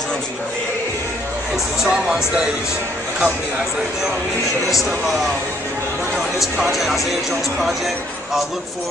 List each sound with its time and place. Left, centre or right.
1.9 s speech: centre
4.6 s speech: centre
6.7 s speech: centre